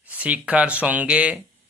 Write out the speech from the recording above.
শিক্ষার সঙ্গে।